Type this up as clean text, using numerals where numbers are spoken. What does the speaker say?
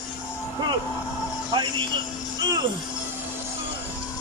还有一个。